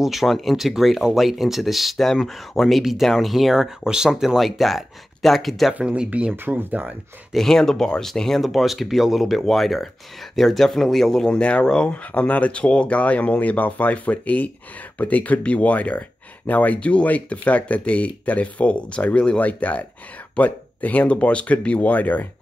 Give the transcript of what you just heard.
Dualtron integrate a light into the stem or maybe down here or something like that. That could definitely be improved on. The handlebars could be a little bit wider. They're definitely a little narrow. I'm not a tall guy. I'm only about 5'8", but they could be wider. Now, I do like the fact that it folds. I really like that. But the handlebars could be wider.